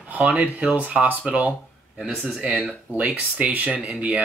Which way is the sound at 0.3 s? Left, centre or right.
Right.